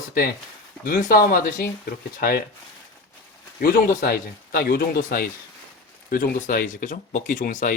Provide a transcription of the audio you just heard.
때 눈싸움 하듯이 이렇게 잘, 요 정도 사이즈, 딱 요 정도 사이즈, 요 정도 사이즈, 그죠? 먹기 좋은 사이즈.